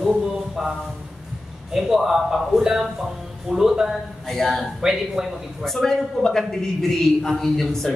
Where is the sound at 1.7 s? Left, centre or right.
Centre.